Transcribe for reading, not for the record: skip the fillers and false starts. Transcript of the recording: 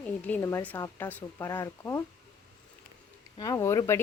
இட்லி இந்த மாதிரி சாப்பிட்டா சூப்பராக இருக்கும். நான் ஒரு படி.